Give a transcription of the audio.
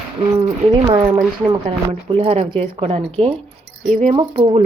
ఇవి మంచి నిమ్మకాయలు అనమాట, పులిహోర అవి చేసుకోవడానికి. ఇవేమో పువ్వులు.